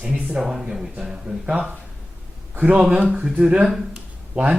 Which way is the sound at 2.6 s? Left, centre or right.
Right.